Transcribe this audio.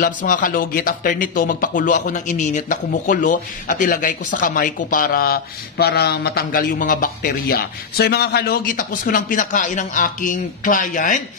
Gloves, mga kalugit. After nito, magpakulo ako ng ininit na kumukulo at ilagay ko sa kamay ko para matanggal yung mga bakterya. So yung mga kalugit, tapos ko nang pinakain ang aking client.